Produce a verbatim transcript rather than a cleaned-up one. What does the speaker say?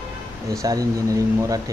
S R engineering Mora.